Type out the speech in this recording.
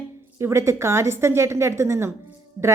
ഇവിടുത്തെ കാര്യസ്ഥൻ ചേട്ടന്റെ അടുത്ത് നിന്നും.